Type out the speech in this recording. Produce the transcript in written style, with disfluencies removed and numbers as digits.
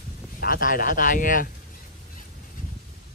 Đã tay, đã tay nha.